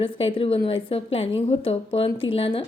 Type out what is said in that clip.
काहीतरी बनवायचं प्लॅनिंग होतं, पण तिला ना.